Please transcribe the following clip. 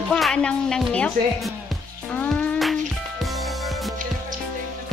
Kuhaan ng milk? Ah.